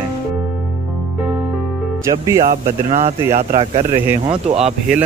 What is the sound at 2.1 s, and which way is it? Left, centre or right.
Speech, centre.